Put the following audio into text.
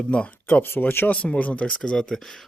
Одна капсула часу, можна так сказати.